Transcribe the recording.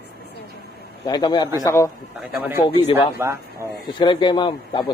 Nakita mo yung artista ko? Ang Nakita mo na yung artista, pogi, di ba? Di ba? Oo. Subscribe kayo, ma'am. Tapos